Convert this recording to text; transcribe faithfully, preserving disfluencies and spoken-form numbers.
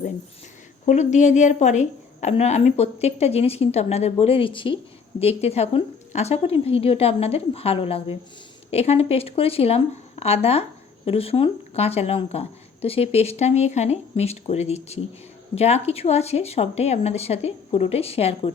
হলুদ দিয়ে দেওয়ার পরে আপনার আমি প্রত্যেকটা জিনিস কিন্তু আপনাদের বলে দিচ্ছি, দেখতে থাকুন। আশা করি ভিডিওটা আপনাদের ভালো লাগবে। এখানে পেস্ট করেছিলাম আদা, রসুন, কাঁচা লঙ্কা, তো সেই পেস্টটা আমি এখানে মিক্সড করে দিচ্ছি। যা কিছু আছে সবটাই আপনাদের সাথে পুরোটাই শেয়ার করছি।